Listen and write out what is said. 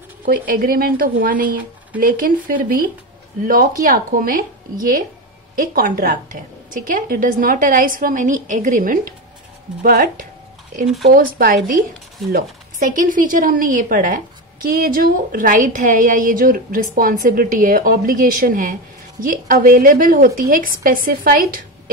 कोई एग्रीमेंट तो हुआ नहीं है, लेकिन फिर भी लॉ की आंखों में ये एक कॉन्ट्रैक्ट है, ठीक है। It does not arise from any agreement but imposed by the law. Second feature हमने ये पढ़ा है कि ये जो राइट है या ये जो रिस्पॉन्सिबिलिटी है, ऑब्लिगेशन है, ये अवेलेबल होती है एक स्पेसिफाइड।